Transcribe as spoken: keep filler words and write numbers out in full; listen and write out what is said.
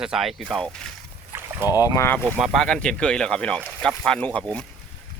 สายๆคือเก่า ก็ออกมาผมมาป้ากันเช่นเคยเลยครับพี่น้องกับพานุครับผม